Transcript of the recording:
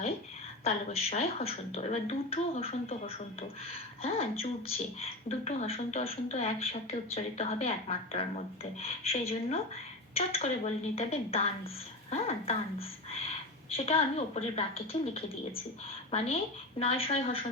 তালবস্যয় হসন্ত। এবার দুটো হসন্ত হসন্ত, হ্যাঁ, জুড়ছে, দুটো হসন্ত হসন্ত একসাথে উচ্চারিত হবে এক মাত্রার মধ্যে, সেই জন্য চট করে বলে নিতে হবে দান্স। হ্যাঁ, দান্স, সেটা আমি ওপরের ব্র্যাকেটে লিখে দিয়েছি। মানে নয় শয় হসন্ত।